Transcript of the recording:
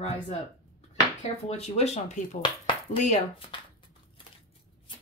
Rise up. Careful what you wish on people. Leo.